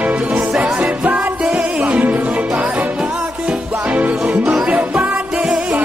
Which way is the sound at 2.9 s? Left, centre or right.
Centre.